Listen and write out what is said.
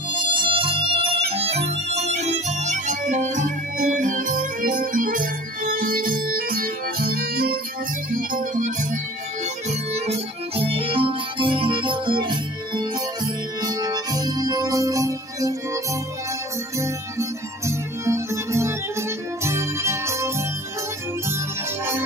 (no speech)